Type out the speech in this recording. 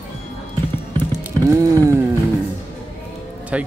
Take